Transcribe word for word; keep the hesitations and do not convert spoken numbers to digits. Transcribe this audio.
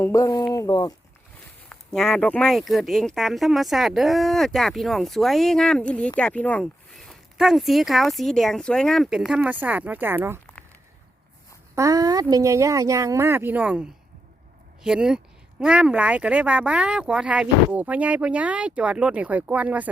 เบิ่งดอก หญ้าดอกไม้เกิดเองตามธรรมชาติเด้อจ้าพี่น้องสวยงามอีหลีจ้าพี่น้อง ทั้งสีขาวสีแดงสวยงามเป็นธรรมชาติเนาะจ้าเนาะ ปาดแม่ยาย่ายางมาพี่น้อง เห็นงามหลายก็เลยว่าบ้าขอถ่ายวิดีโอพ่อใหญ่พ่อใหญ่จอดรถให้ข่อยก่อนว่า